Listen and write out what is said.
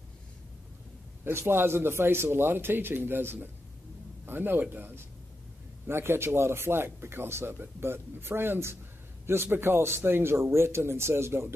This flies in the face of a lot of teaching, doesn't it? I know it does. And I catch a lot of flack because of it. But friends, just because things are written and says don't